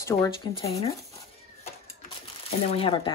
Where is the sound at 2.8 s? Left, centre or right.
Centre.